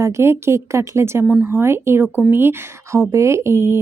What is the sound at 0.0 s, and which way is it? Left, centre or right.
Speech, right.